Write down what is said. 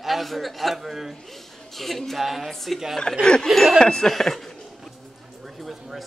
Ever, ever getting back together. We're here with Marissa.